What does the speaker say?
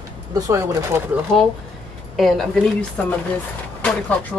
The soil wouldn't fall through the hole. And I'm going to use some of this horticultural